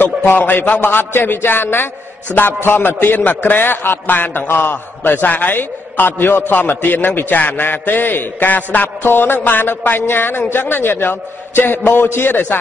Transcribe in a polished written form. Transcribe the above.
ទុកផងអីផង។ បើអត់ចេះពិចារណា ស្ដាប់ធម្មទានមួយក្រែអត់បានទាំងអស់ ដោយសារអី? អត់យកធម្មទានហ្នឹងពិចារណាទេ។ ការស្ដាប់ធម៌ហ្នឹងបាននៅបញ្ញាហ្នឹងអញ្ចឹងណាញាតិញោម ចេះបូជាដោយសារ